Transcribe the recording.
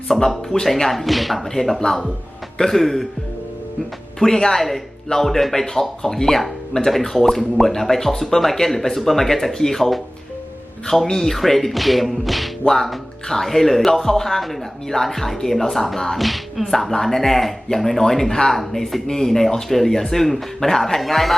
สำหรับผู้ใช้งานที่อยู่ในต่างประเทศแบบเรา ก็คือ พูดง่ายๆเลย เราเดินไป Tops ของที่เนี่ย มันจะเป็น Coles กับ Woolworths นะ ไป Tops ซูเปอร์มาร์เก็ตหรือไปซูเปอร์มาร์เก็ตจากที่เขามีเครดิตเกมวางขายให้เลย เราเข้าห้างหนึ่งอ่ะ มีร้านขายเกมแล้ว 3 ร้าน 3 ร้านแน่ๆ อย่างน้อยๆ 1 ห้างในซิดนีย์ในออสเตรเลีย ซึ่งมันหาแผ่นง่ายมาก